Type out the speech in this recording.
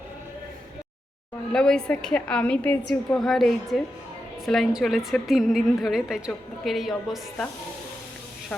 পয়লা বৈশাখে আমি পেয়েছি উপহার, এই যে স্যালাইন চলেছে 3 দিন ধরে, তাই চোখ মুখের এই অবস্থা।